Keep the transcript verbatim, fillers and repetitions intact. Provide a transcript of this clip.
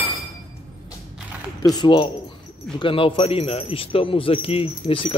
Pessoal do canal Farina, estamos aqui nesse